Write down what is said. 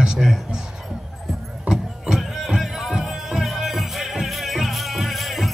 Dance.